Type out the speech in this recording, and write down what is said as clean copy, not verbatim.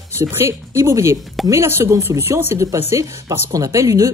ce prêt immobilier. Mais la seconde solution, c'est de passer par ce qu'on appelle une